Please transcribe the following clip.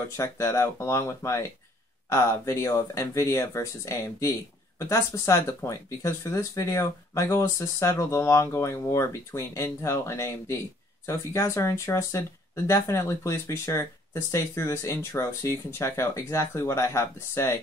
Check that out, along with my video of Nvidia versus AMD. But that's beside the point, because for this video, my goal is to settle the long-going war between Intel and AMD. So if you guys are interested, then definitely please be sure to stay through this intro so you can check out exactly what I have to say.